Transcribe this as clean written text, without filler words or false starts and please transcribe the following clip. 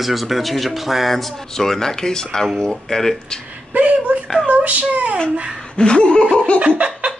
There's been a change of plans, so in that case, I will edit. Babe, look at the lotion. Whoa!